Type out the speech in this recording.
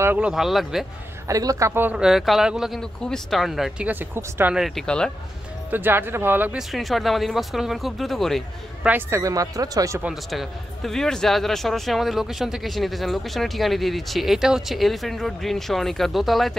কালারগুলো ভালো লাগবে। আর এগুলো কাপড় কালারগুলো কিন্তু খুবই স্ট্যান্ডার্ড, ঠিক আছে, খুব স্ট্যান্ডার্ড একটি কালার। তো যার যেটা ভালো লাগবে স্ক্রিনশট দিয়ে আমাদের ইনবক্স করে ফেলবেন খুব দ্রুত করে। প্রাইস থাকবে মাত্র 650 টাকা। তো ভিউয়ার্স, যারা যারা সরাসরি আমাদের লোকেশন থেকে এসে নিতে চান, লোকেশনের ঠিকানা দিয়ে দিচ্ছি। এটা হচ্ছে elephant road, green Swarnika, দোতলায়।